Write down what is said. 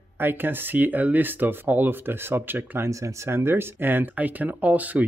I can see a list of all of the subject lines and senders, and I can also